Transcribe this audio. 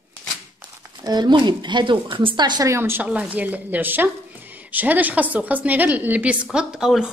المهم هادو 15 يوم ان شاء الله ديال العشاء. هذا اش خاصو؟ خاصني غير البسكوت أو.